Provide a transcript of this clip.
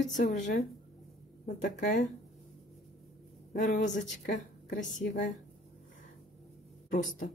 Уже вот такая розочка красивая. Просто.